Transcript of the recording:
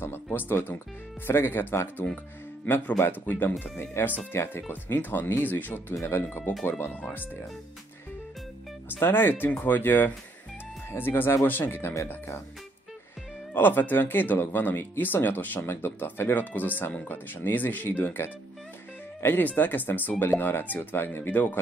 Posztoltunk, frageket vágtunk, megpróbáltuk úgy bemutatni egy airsoft játékot, mintha a néző is ott ülne velünk a bokorban a harctéren. Aztán rájöttünk, hogy ez igazából senkit nem érdekel. Alapvetően két dolog van, ami iszonyatosan megdobta a feliratkozó számunkat és a nézési időnket. Egyrészt elkezdtem szóbeli narrációt vágni a videók.